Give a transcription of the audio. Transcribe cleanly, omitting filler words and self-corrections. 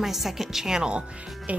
My second channel.